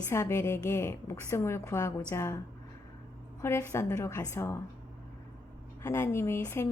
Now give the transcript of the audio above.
이세벨에게 목숨을 구하고자 호렙산으로 가서 하나님의